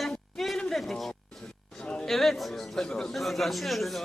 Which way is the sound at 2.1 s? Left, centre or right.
Centre.